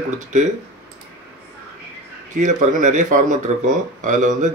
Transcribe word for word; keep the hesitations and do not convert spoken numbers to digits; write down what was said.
கொடுத்துட்டு கீழே பாருங்கள், நிறைய ஃபார்மேட் இருக்கும். அதில் வந்து.